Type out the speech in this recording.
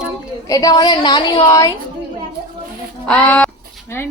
এটা আমাদের নানি হয়। আর।